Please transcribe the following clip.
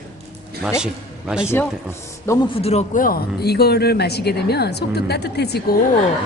맛이 맛이요? 어때? 너무 부드럽고요. 이거를 마시게 되면 속도 따뜻해지고.